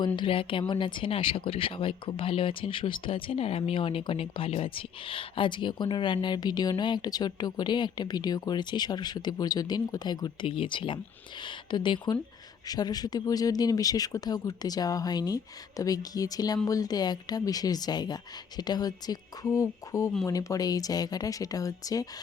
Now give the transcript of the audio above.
বন্ধুরা কেমন আছেন? আশা করি সবাই খুব ভালো আছেন, সুস্থ আছেন, আর আমিও অনেক অনেক ভালো আছি। আজকে কোনো রান্নার ভিডিও নয়, একটা ছোট্ট করে একটা ভিডিও করেছি সরস্বতী পুজোর দিন কোথায় ঘুরতে গিয়েছিলাম। তো দেখুন, সরস্বতী পুজোর দিন বিশেষ কোথাও ঘুরতে যাওয়া হয়নি, তবে গিয়েছিলাম বলতে একটা বিশেষ জায়গা, সেটা হচ্ছে খুব খুব মনে পড়ে এই জায়গাটা, সেটা হচ্ছে